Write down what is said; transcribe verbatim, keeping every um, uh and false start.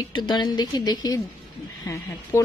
একটু ধরেন দেখি দেখি। হ্যাঁ হ্যাঁ।